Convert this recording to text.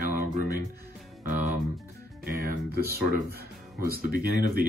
Grooming. And this sort of was the beginning of the